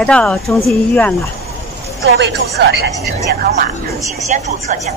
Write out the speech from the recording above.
来到中心医院了。若未注册陕西省健康码，请先注册健。